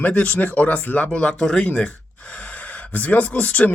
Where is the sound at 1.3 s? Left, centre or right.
Centre.